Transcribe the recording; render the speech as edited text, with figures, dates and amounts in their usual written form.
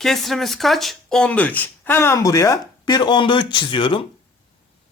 Kesrimiz kaç? 10'da 3. Hemen buraya bir 10'da 3 çiziyorum.